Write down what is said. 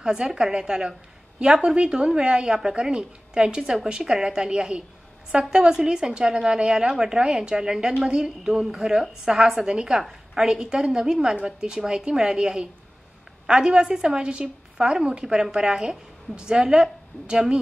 हजर करण्यात आलं. यापूर्वी 2 वेळा या प्रकरणी त्यांची चौकशी करण्यात आली आहे. सक्त वसुली संचालनालयाला वड्रा यांच्या लंडनमधील 2 घरं, 6 सदनिका आणि इतर नवीन मालमत्तेची माहिती मिळाली आहे. आदिवासी समाजाची फार मोठी परंपरा आहे. जल, जमीन.